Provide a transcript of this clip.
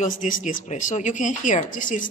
Use this display. So you can hear this is